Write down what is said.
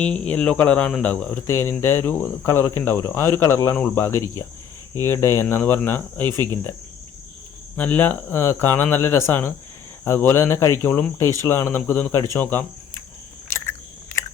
Yellow കളറാണ് ഉണ്ടാവുക. ഒരു തേനിന്റെ ഒരു കളറൊക്കെ ഉണ്ടാവുമല്ലോ, ആ ഒരു കളറിലാണ് ഉൾഭാഗം ഇരിക്കുക ഈ ഡയന്ന എന്ന് പറഞ്ഞാൽ ഈ ഫിഗിന്റെ. നല്ല കാണാൻ നല്ല രസമാണ്. അതുപോലെ തന്നെ കഴിക്കുമ്പോഴും ടേസ്റ്റുള്ളതാണ്. നമുക്കിതൊന്ന് കടിച്ചു നോക്കാം.